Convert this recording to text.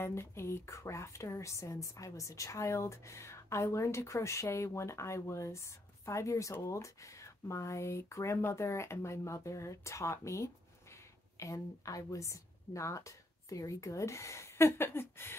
Been a crafter since I was a child. I learned to crochet when I was 5 years old. My grandmother and my mother taught me, and I was not very good.